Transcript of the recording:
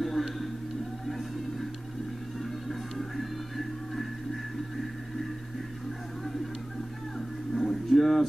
That one just